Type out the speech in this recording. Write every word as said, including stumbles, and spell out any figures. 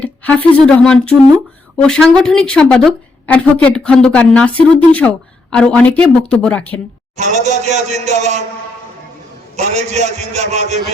হাফিজুর রহমান চুন্নু ও সাংগঠনিক সম্পাদক অ্যাডভোকেট খন্দকার নাসির উদ্দিন সহ আরও অনেকে বক্তব্য রাখেন। খালেদা জিয়া জিন্দাবাদ, তারেক জিয়া জিন্দাবাদ।